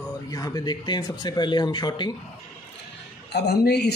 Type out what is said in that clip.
और यहाँ पे देखते हैं सबसे पहले हम शॉर्टिंग। अब हमने इस